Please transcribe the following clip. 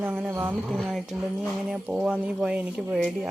അങ്ങനെ വോമിറ്റിംഗ് ആയിട്ടുണ്ട്, നീ എങ്ങനെയാണ് പോവാ, നീ പോയാൽ എനിക്ക് പേടിയാ.